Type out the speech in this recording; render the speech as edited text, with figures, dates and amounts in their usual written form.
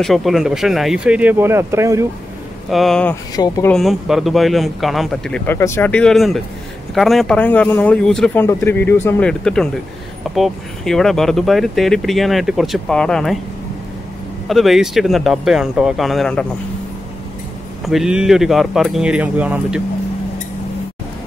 ഷോപ്പുകളുണ്ട്. പക്ഷേ knife area പോലെ അത്രയും ഒരു ഷോപ്പുകളൊന്നും ബർദുബായിൽ നമുക്ക് കാണാൻ പറ്റില്ല. ഇപ്പോൾ ഒക്കെ സ്റ്റാർട്ട് ചെയ്ത് വരുന്നുണ്ട്. കാരണം ഞാൻ പറയാൻ കാരണം നമ്മൾ യൂസ്ഡ് ഫോണിന്റെ ഒത്തിരി വീഡിയോസ് നമ്മൾ എടുത്തിട്ടുണ്ട്. അപ്പോൾ ഇവിടെ ബർദുബായിൽ തേടി പിടിക്കാനായിട്ട് കുറച്ച് പാടാണേ. അത് വേസ്റ്റ് ഇടുന്ന ഡബ്ബയാണ് കേട്ടോ ആ കാണുന്ന രണ്ടെണ്ണം. വലിയൊരു car parking area നമുക്ക് കാണാൻ പറ്റും.